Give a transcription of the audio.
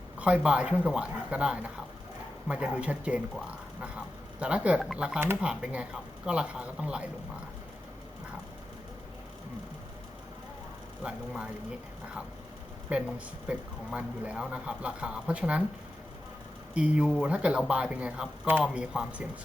ค่อย buy ช่วงจังหวะนี้ก็ได้นะครับ มันจะดูชัดเจนกว่านะครับ แต่ถ้าเกิดราคาไม่ผ่านเป็นไงครับ ก็ราคาก็ต้องไหลลงมานะครับไหลลงมาอย่างนี้นะครับ เป็น step ของมันอยู่แล้วนะครับ ราคา เพราะฉะนั้น EU ถ้าเกิดเรา buy เป็นไงครับ ก็มีความเสี่ยง